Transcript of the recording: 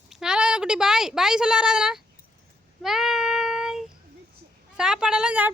ஆராதனா குட்டி பாய் பாய் சொல்ல ஆராதனா பாய். சாப்பாடெல்லாம் சாப்பிட்டு.